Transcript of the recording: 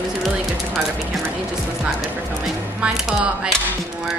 It was a really good photography camera. It just was not good for filming. My fault, I didn't do more.